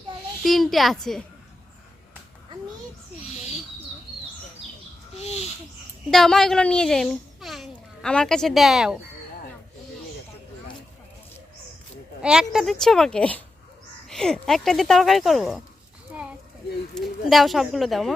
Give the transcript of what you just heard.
তিনটে আছে। দাও মা, এগুলো নিয়ে যাই আমি। আমার কাছে দাও। একটা দিচ্ছ আমাকে? একটা দিয়ে তরকারি করবো? দাও, সবগুলো দাও মা।